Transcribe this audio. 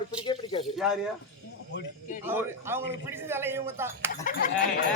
பிடிக்கவே பிடிக்காது. யாரு? அவங்களுக்கு பிடிச்சதெல்லாம் இவங்க தான்.